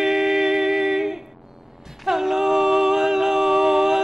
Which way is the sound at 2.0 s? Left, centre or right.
Centre.